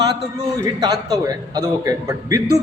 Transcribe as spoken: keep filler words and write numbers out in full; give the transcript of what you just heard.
ಮಾತುಗಳು ಹಿಟ್ ಆಗ್ತವೆ, ಅದು ಓಕೆ. ಬಟ್ ಬಿದ್ದು.